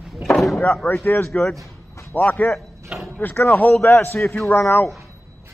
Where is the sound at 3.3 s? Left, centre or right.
Left.